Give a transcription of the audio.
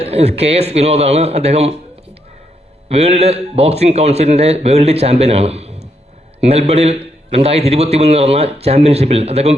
KS വിനോദാണ്. അദ്ദേഹം world boxing കൗൺസിലിൻ്റെ world ചാമ്പ്യനാണ്. മെൽബണിൽ 2023 നടന്ന ചാമ്പ്യൻഷിപ്പിൽ അദ്ദേഹം.